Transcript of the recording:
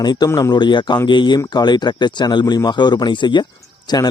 அனைத்தும் நம்மளுடைய காங்கேயம் காலை டிராக்டர் சேனல் மூலியமாக விற்பனை செய்ய சேனல்.